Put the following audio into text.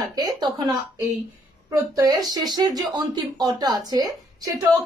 থাকে তখন এই প্রত্যয়ের শেষের যে অন্তিম অটা আছে সেটাও।